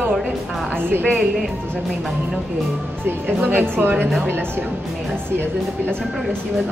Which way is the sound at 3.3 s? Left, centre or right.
Right.